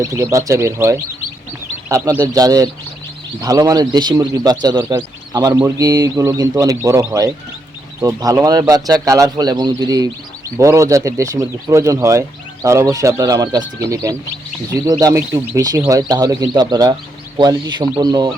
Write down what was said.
থেকে বাচ্চা বের হয়। আপনাদের যাদের ভালো মানের দেশি মুরগির বাচ্চা দরকার, আমার মুরগিগুলো কিন্তু অনেক বড় হয়। তো ভালো মানের বাচ্চা, কালারফুল এবং যদি বড় জাতের দেশি মুরগির প্রয়োজন হয় তাহলে অবশ্যই আপনারা আমার কাছ থেকে নেবেন। যদিও দাম একটু বেশি হয়, তাহলে কিন্তু আপনারা কোয়ালিটি সম্পন্ন।